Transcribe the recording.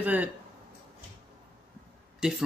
Of a different.